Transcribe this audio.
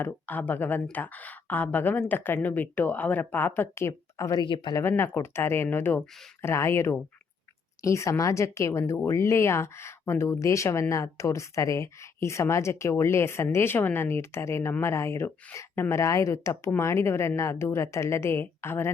ಆ ಭಗವಂತ ಕಣ್ಣು ಬಿಟ್ಟು ಅವರ ಪಾಪಕ್ಕೆ ಅವರಿಗೆ ಫಲವನ್ನು ಕೊಡ್ತಾರೆ ಅನ್ನೋದು ರಾಯರು ಈ ಸಮಾಜಕ್ಕೆ ಒಂದು ಒಳ್ಳೆಯ ಒಂದು ಉದ್ದೇಶವನ್ನು ತೋರಿಸ್ತಾರೆ. ಈ ಸಮಾಜಕ್ಕೆ ಒಳ್ಳೆಯ ಸಂದೇಶವನ್ನು ನೀಡ್ತಾರೆ ನಮ್ಮ ರಾಯರು. ನಮ್ಮ ರಾಯರು ತಪ್ಪು ಮಾಡಿದವರನ್ನು ದೂರ ತಳ್ಳದೆ ಅವರನ್ನು.